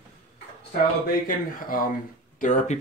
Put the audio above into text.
Style of bacon. There are people